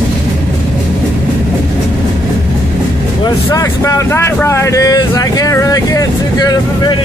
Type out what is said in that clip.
What sucks about night ride is I can't really get too good of a video.